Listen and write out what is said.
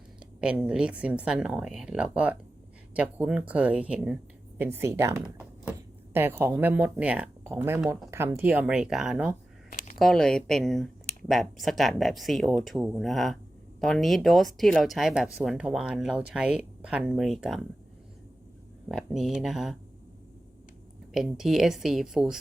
เป็น Rick Simpson Oil เราก็ จะคุ้นเคยเห็นเป็นสีดำ แต่ของแม่มดเนี่ย ของแม่มดทำที่อเมริกาเนาะ ก็เลยเป็นแบบสกัดแบบ CO2 นะคะ ตอนนี้โดสที่เราใช้แบบสวนทวารเราใช้1,000มิลลิกรัม แบบนี้นะคะ เป็น THC full.